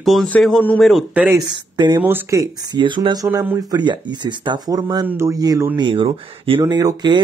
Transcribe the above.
Consejo número 3. Tenemos que si es una zona muy fría y se está formando hielo negro, ¿hielo negro qué